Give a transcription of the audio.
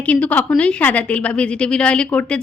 কিন্তু কখনোই সাদা তেল বা ভেজিটেবল অয়েলে করতে।